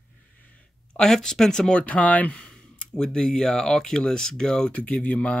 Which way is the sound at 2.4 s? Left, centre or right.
Left.